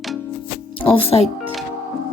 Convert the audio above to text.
Offside.